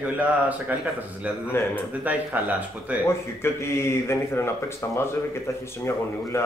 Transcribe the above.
Όλα σε καλή κατάσταση, δηλαδή δεν τα έχει χαλάσει ποτέ. Όχι, και ό,τι δεν ήθελε να παίξει τα μάζευε και τα έχει σε μια γωνιούλα.